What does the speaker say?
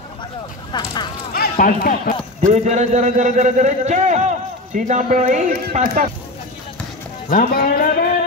Pasok. Dire-dire-dire-dire-diretso. Si number 8, pasok. Number 11.